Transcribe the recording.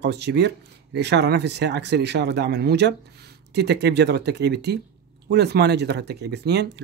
قوس كبير، الإشارة نفسها عكس الإشارة دائما موجب. T تكعيب جذر التكعيب T، والثمانية جذر التكعيب 2.